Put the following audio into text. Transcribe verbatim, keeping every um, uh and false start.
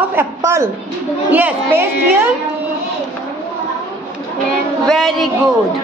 Of apple. Yes, paste here. Very good.